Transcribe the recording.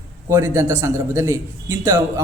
ಕೋರಿದ್ದಂಥ ಸಂದರ್ಭದಲ್ಲಿ ಇಂಥ.